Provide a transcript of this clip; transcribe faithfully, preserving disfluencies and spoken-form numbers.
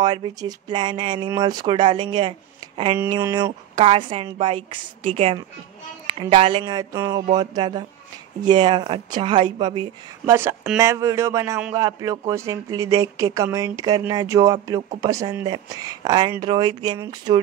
और भी चीज़ प्लान है, एनिमल्स को डालेंगे and new new cars and bikes, ठीक है, डालेंगे तो बहुत ज़्यादा ये अच्छा हाइप। अभी बस मैं वीडियो बनाऊंगा, आप लोग को सिंपली देख के कमेंट करना जो आप लोग को पसंद है। And Rohit gaming studio.